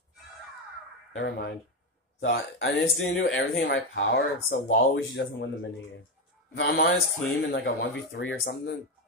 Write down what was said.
Never mind. So I just need to do everything in my power so Waluigi doesn't win the minigame. If I'm on his team in like a 1v3 or something,